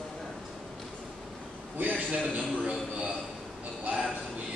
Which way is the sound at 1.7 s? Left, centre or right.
Right.